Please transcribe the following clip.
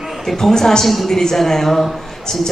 이렇게 봉사하신 분들이잖아요. 진짜.